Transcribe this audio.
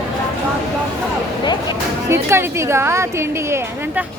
ನಿಂತ್ಕೊಂಡಿತ್ತು ಈಗ ತಿಂಡಿಗೆ ಅದೆಂತ.